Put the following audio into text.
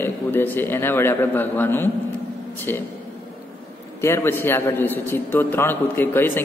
કૂદે છે એના વડે આપણે ભાગવાનું છે. ત્યાર પછી આગળ જોઈશું, ચિત્તો 3 કૂદકે કઈ સંખ્યા.